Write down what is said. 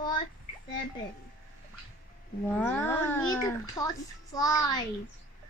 4, 7. Wow. No need to put 5.